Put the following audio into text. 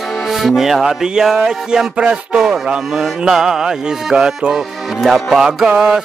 С необъятием простором на изготов для.